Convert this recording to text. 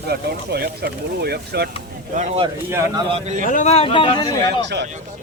361 બોલવું, 61, ત્રણ વાર રિયા નાલો આપી લે. 361.